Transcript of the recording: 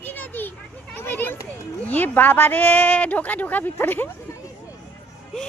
ইয়ে বাবা রে, ঢোকা ঢোকা ভিতরে।